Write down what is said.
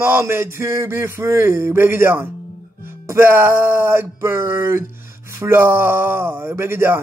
Moment to be free. Break it down. Blackbird fly. Break it down.